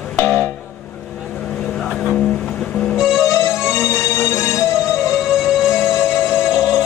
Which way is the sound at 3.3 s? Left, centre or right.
Left.